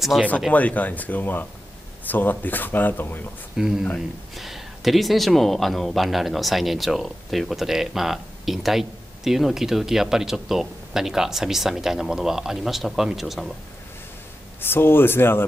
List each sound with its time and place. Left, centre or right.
0.5 s speech: centre
3.5 s speech: centre
14.6 s speech: left